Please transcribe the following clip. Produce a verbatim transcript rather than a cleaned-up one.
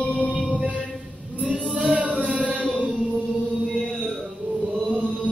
Bersamamu ya Allah.